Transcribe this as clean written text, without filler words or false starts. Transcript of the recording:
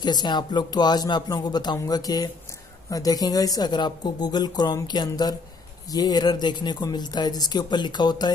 कैसे हैं आप लोग। तो आज मैं आप लोगों को बताऊंगा कि देखेंगे इस अगर आपको गूगल क्रोम के अंदर ये एरर देखने को मिलता है जिसके ऊपर लिखा होता है।